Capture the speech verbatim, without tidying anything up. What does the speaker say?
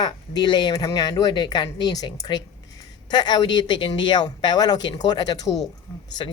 delay มันทำงานด้วยโดยการได้ยินเสียงคลิก ถ้า LED ติดอย่างเดียว แปลว่าเราเขียนโค้ดอาจจะถูกสัญ